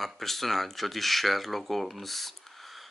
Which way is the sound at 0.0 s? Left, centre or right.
Centre.